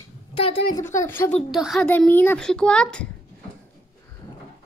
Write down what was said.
Tam jest na przykład przewód do HDMI na przykład.